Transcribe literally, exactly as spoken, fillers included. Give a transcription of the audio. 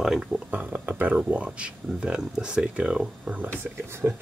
Find uh, a better watch than the Seiko, or not Seiko,